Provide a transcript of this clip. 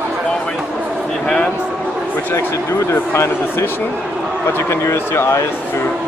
Always the hands, which actually do the final decision, but you can use your eyes to